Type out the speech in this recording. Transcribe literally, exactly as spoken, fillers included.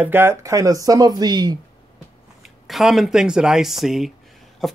I've got kind of some of the common things that I see. Of